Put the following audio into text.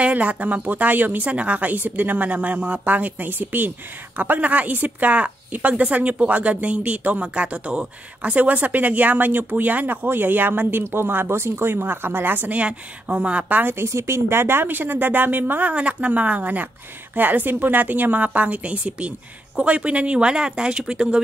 Lahat naman po tayo, minsan nakakaisip din naman ng mga pangit na isipin. Kapag nakaisip ka, ipagdasal nyo po agad na hindi ito magkatotoo. Kasi once sa pinagyaman nyo po yan, ako, yayaman din po mga bossing ko, yung mga kamalasan na yan, o mga pangit na isipin, dadami siya ng dadami, mga anak na mga anak. Kaya alasin po natin yung mga pangit na isipin. Kung kayo po naniniwala at nais nyo po itong gawin,